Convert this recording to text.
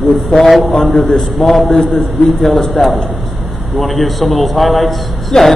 Would fall under the small business retail establishments. You want to give some of those highlights? Yeah,